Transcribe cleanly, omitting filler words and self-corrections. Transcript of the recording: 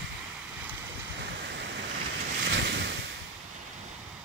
(no speech)